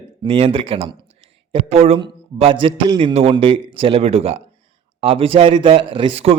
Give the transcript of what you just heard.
നിയന്ത്രിക്കണം. എപ്പോഴും ബജറ്റിൽ നിന്നുകൊണ്ട് ചെലവിടുക. അവിചാരിത റിസ്കുകൾ.